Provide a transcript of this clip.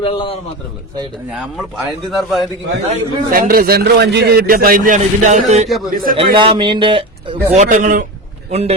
വെള്ളം മാത്രമേ ഉള്ളൂ സൈഡ്. നമ്മൾ 15 സെന്റർ വഞ്ചിക്ക് കിട്ടിയ പൈന്റിയാണ്. ഇതിന്റെ അകത്ത് എല്ലാ മീനിന്റെ ഫോട്ടോങ്ങളും ഉണ്ട്.